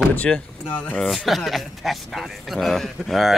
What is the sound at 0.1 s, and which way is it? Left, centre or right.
Speech, left.